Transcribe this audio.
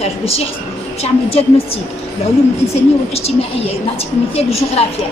باش يحسبوا، باش يعملوا diagnostic. العلوم الإنسانية والاجتماعية، نعطيكم مثال الجغرافيا.